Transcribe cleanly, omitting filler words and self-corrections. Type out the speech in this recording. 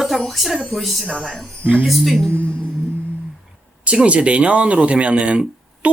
그렇다고 확실하게 보여지진 않아요. 바뀔 수도 있는 거고. 지금 이제 내년으로 되면은 또.